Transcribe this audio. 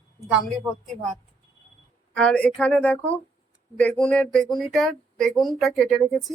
গামলি ভর্তি ভাত। আর এখানে দেখো বেগুনটা কেটে রেখেছি।